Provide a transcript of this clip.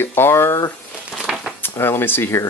Let me see here.